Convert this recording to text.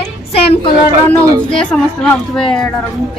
Same colour ନଉଛି ଯେ ସମସ୍ତେ ଭାବୁଥିବେ ଏଟାର।